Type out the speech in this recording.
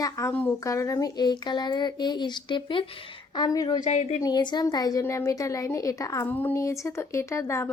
আম্মু, কারণ আমি এই কালারের এই স্টেপের আমি রোজা ঈদে নিয়েছিলাম, তাই জন্য আমি এটা লাইনে এটা আম্মু নিয়েছে। তো এটার দাম।